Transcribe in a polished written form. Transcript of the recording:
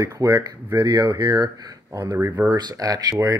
Quick video here on the reverse actuator.